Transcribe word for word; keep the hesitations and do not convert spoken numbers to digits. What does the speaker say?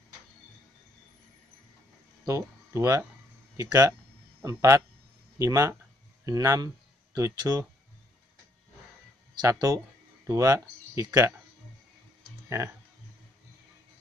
Satu, dua, tiga, empat, lima, enam, tujuh, satu, dua, tiga. Ya.